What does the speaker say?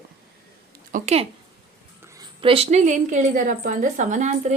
Okay, ಪ್ರಶ್ನೆಲಿ ಏನು ಕೇಳಿದಾರಪ್ಪ ಅಂದ್ರೆ ಸಮಾನಾಂತರ.